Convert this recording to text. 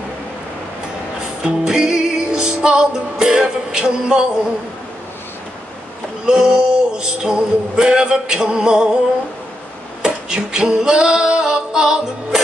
I found peace on the river, come on. Get lost on the river, come on. You can love on the